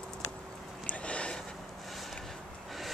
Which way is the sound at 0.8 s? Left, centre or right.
Left.